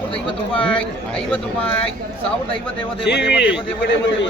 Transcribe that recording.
50 ರೂಪಾಯಿ, 50 ರೂಪಾಯಿ, 1050, ಐವತ್ತು, ಐವತ್ತು, ಐವತ್ತು, ಐವತ್ತು, ಐವತ್ತು.